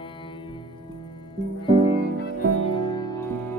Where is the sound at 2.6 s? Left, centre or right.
Centre.